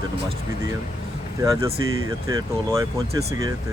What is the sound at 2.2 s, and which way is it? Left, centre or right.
Speech, centre.